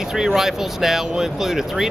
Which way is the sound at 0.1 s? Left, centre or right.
Centre.